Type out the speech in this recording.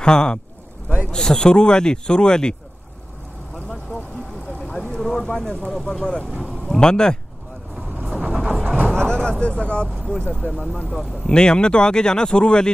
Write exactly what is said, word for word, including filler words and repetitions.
हाँ, सुरू वैली, सुरू वैली। अभी रोड बंद है सर, ऊपर बर्फ बंद है। आधा रास्ते तक आप पहुंच सकते हैं मनमान टॉप तक। नहीं, हमने तो आगे जाना, सुरू वैली।